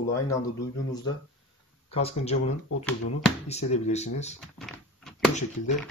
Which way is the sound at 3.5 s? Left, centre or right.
Centre.